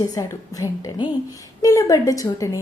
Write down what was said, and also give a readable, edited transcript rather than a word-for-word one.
చేశాడు. వెంటనే నిలబడ్డ చోటనే.